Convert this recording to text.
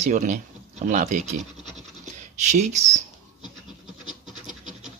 Your name? Hamla phi ki. She's.